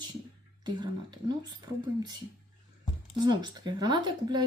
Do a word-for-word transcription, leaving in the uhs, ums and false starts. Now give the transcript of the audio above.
Ті гранати. Ну, спробуємо ці. Знову ж таки, гранати я купляю.